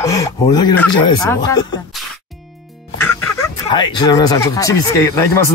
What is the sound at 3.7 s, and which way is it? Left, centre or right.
Speech, centre.